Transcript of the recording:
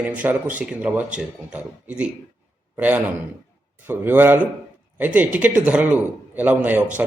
నిమిషాలకు సికింద్రాబాద్ చేరుకుంటారు. ఇది ప్రయాణం వివరాలు. అయితే టికెట్ ధరలు ఎలా ఉన్నాయో ఒకసారి.